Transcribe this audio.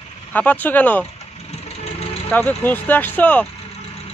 হাঁপাচ্ছ কেন? কাউকে খুঁজতে আসছো?